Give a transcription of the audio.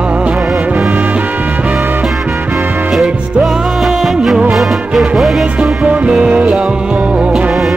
Extraño que juegues tú con el amor.